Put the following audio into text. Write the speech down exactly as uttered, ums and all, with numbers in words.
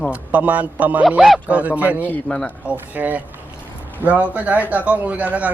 ประมาณประมาณนี้นะก็คือ ประมาณ แค่นี้ ขีดมันอะ โอเค เราก็จะให้ตากล้องลุยกันแล้วกัน